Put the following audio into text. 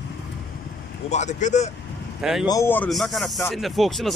وبعد كده أيوه. نمور المكنه بتاعتك. سنة فوق، سنة.